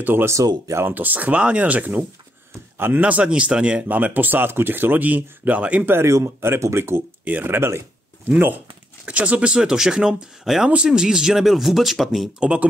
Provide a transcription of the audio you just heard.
Tohle jsou. Já vám to schválně řeknu. A na zadní straně máme posádku těchto lodí, kde máme Impérium, Republiku i Rebely. No, k časopisu je to všechno a já musím říct, že nebyl vůbec špatný. Oba.